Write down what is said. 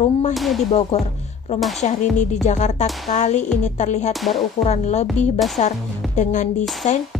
Rumahnya di Bogor, rumah Syahrini di Jakarta kali ini terlihat berukuran lebih besar dengan desain.